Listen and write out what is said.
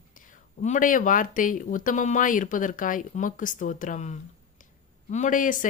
உம்முடைய வார்த்தை உத்தமமாய் இருப்பதற்காய் உமக்கு ஸ்தோத்திரம். உம்முடைய.